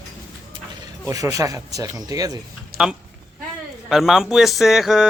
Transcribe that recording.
ও শসা খাচ্ছে এখন, ঠিক আছে। আর মাম্পু এসছে এখন।